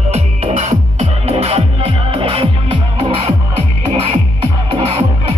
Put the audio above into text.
(no speech)